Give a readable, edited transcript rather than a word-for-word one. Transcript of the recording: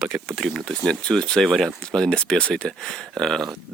Так, як потрібно. Тобто цей варіант з мене не списуйте.